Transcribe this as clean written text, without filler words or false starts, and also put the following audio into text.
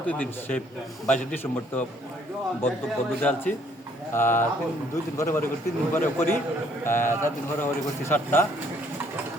দিন সে 22শে ডিসেম্বর তো বদ্ধ বদ্ধ আছি। আর 2 দিন পরে পরে করি, 3 দিন পরে করি, 4 দিন পরে পরে করছি 7টা।